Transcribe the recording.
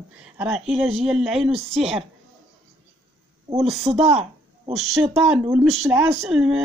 راه علاجية للعين والسحر والصداع والشيطان والمش.